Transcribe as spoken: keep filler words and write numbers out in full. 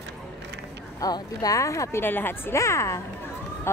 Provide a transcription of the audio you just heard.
Oh, di ba? Happy na lahat sila.